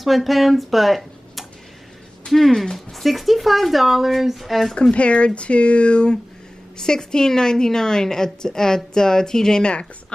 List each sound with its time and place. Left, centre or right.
0.0 s speech: centre
4.9 s speech: left
6.8 s a woman's voice: centre
9.7 s speech: left